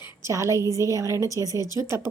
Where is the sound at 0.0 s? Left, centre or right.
Right.